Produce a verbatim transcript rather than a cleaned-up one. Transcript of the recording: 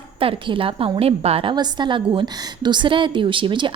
तारखेला पावणे बारा वाजता लागून दुसऱ्या दिवशी म्हणजे.